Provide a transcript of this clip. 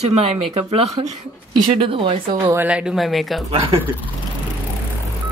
To my makeup vlog. You should do the voiceover while I do my makeup.